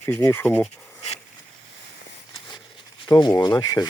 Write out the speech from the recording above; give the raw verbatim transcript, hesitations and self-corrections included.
Пізнішому тому вона ще.